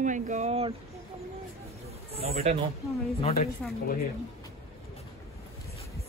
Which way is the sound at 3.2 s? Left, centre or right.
Left.